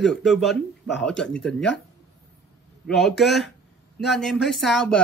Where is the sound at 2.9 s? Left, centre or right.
Centre.